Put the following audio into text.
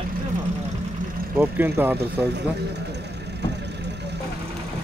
Vobkentdan adres azizlar.